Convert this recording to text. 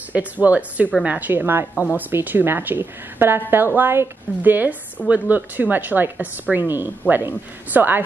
It's super matchy. It might almost be too matchy. But I felt like this would look too much like a springy wedding. So I